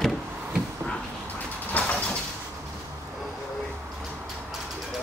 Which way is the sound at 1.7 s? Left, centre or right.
Left.